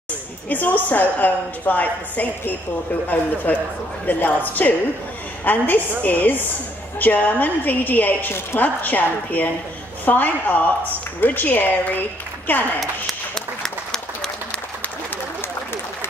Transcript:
Is also owned by the same people who own the last two, and this is German VDH and club champion, Fine Arts Ruggieri Ganesh.